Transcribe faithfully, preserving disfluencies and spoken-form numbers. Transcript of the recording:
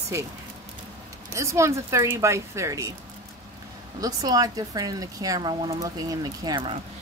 See, this one's a thirty by thirty. It looks a lot different in the camera when I'm looking in the camera.